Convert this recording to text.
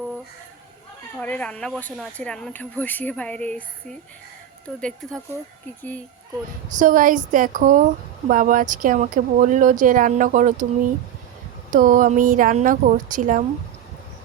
ঘরে রান্না বসানো আছে, রান্নাটা বসিয়ে বাইরে এসেছি। তো দেখতে থাকো কি কি করি। সো গাইস দেখো, বাবা আজকে আমাকে বলল যে রান্না করো তুমি, তো আমি রান্না করছিলাম।